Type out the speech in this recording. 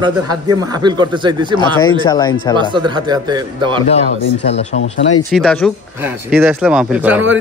আপনাদের হাত দিয়ে মাহফিল করতে চাইতেছি। আচ্ছা, ইনশাআল্লাহ ইনশাআল্লাহ। বাচ্চাদের হাতে হাতে দেওয়ার দেওয়া হবে ইনশাআল্লাহ, সমস্যা নাই। শীত আসুক, শীত আসলে মাহফিল করা। জানুয়ারি।